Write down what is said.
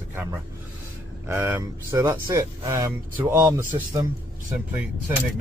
The camera. So that's it. To arm the system, simply turn the